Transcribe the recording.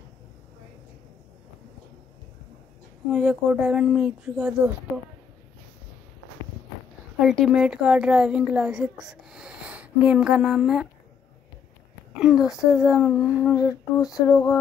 मुझे एक और डायमंड मिल चुका है दोस्तों। Ultimate car driving classics game का नाम है दोस्तों। मुझे टू स्लो का।